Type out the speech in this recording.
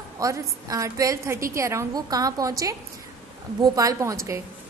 और 12:30 के अराउंड वो कहाँ पहुँचे? भोपाल पहुँच गए।